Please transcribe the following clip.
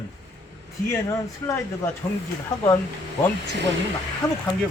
뒤에는 슬라이드가 정지를 하건 멈추건 이건 아무 관계가.